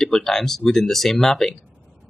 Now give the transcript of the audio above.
Multiple times within the same mapping.